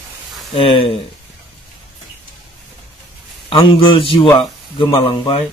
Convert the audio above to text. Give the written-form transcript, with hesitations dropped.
आंगो जिउआ गोमालांबाय।